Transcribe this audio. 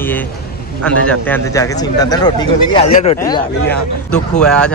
ये अंदर जाते हैं, अंदर जाके सीन बताते हैं। रोटी को लेके आ जा, रोटी आ गई। यहाँ दुख हुआ है आज।